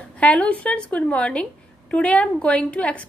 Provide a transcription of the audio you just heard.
Hello students, good morning. Today I am going to explain.